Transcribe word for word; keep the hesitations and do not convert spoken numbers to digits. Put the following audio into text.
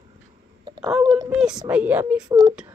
I will miss my yummy food.